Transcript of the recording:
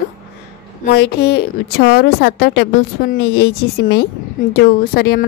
ମୁଁ ଏଇଠି 6ରୁ 7 table spoon ନେଇଯାଇଛି ସିମେଇ, ଯେଉଁ ସରି, ଆମର।